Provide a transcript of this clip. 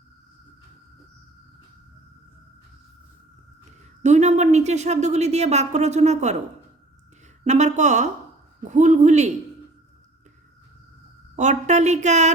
2 নম্বর, নিচের শব্দগুলি দিয়ে বাক্য রচনা করো। নাম্বার ক, ঘুলঘুলি। অট্টালিকার